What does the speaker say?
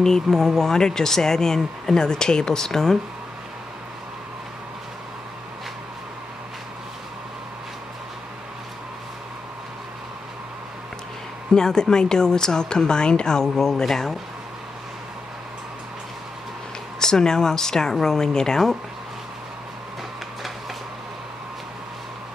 Need more water, just add in another tablespoon. Now that my dough is all combined, I'll roll it out. So now I'll start rolling it out.